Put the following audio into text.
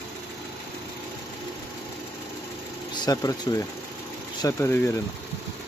Все працює, все перевірено.